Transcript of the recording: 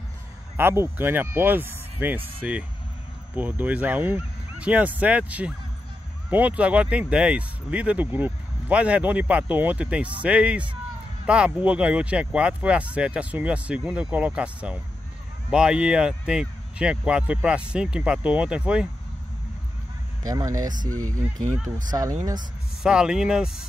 A Bucânia, após vencer por 2-1, tinha 7 pontos, agora tem 10, líder do grupo. Vaz Redonda empatou ontem, tem 6. Tabua ganhou, tinha 4, foi a 7, assumiu a segunda colocação. Bahia tinha 4, foi para 5, empatou ontem, foi? Permanece em quinto Salinas. Salinas.